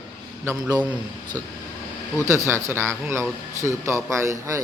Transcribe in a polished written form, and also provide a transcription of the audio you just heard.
ดำรง พุทธศาสนาของเราสืบต่อไปให้